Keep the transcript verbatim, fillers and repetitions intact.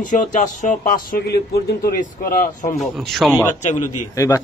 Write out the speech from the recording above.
তিনশো, চারশো, পাঁচশো কিলো পর্যন্ত রেস করা সম্ভব সম্ভব। এই বাচ্চাগুলো দিয়ে। এই।